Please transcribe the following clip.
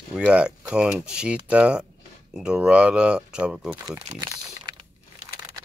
We got Conchita Dorada Tropical Cookies.